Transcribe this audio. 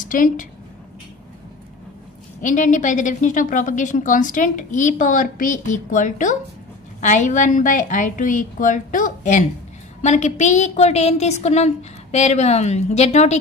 Constant ఏంటండి? By the definition of propagation constant, e power p equal to I1 by I2 equal to n. మనకి P equal to ఏం తీసుకున్నాం? Wear Z naught.